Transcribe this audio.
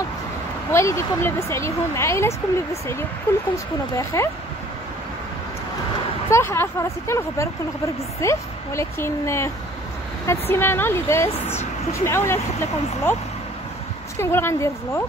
والديكم لاباس عليهم، عائلاتكم لاباس عليهم، كلكم تكونوا بخير. صراحة عارفه راسي كنغبر بزاف، ولكن هاد السيمانة اللي دازت كنت معوله نحط لكم vlog. كنت كنقول غندير vlog.